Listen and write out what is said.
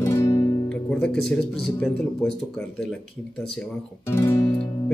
Recuerda que si eres principiante lo puedes tocar de la quinta hacia abajo.